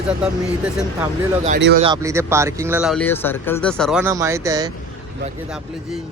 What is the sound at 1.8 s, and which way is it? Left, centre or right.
Speech, centre.